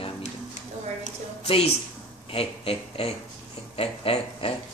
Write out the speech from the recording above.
Yeah, me too. Don't worry, me too. Please! Hey, hey, hey, hey, hey, hey, hey.